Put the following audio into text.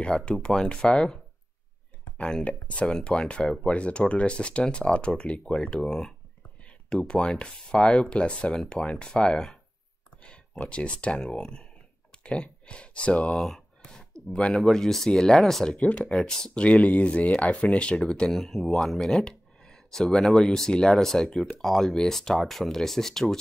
You have 2.5 and 7.5. What is the total resistance? R total equal to 2.5 plus 7.5, which is 10 ohm. Okay, so whenever you see a ladder circuit, it's really easy. I finished it within 1 minute. So whenever you see ladder circuit, always start from the resistor, which